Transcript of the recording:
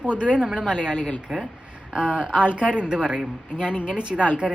പൊതുവേ നമ്മൾ മലയാളികൾക്ക് ആൾക്കാരെന്ത് പറയും, ഞാൻ ഇങ്ങനെ ചെയ്ത ആൾക്കാർ.